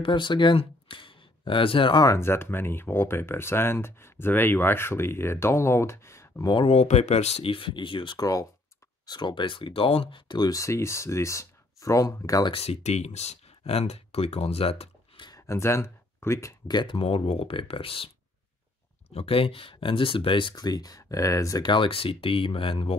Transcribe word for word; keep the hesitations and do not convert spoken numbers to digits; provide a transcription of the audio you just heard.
Again. Uh, there aren't that many wallpapers, and the way you actually uh, download more wallpapers, if, if you scroll scroll basically down till you see this from Galaxy Themes, and click on that, and then click get more wallpapers. Okay, and this is basically uh, the Galaxy theme and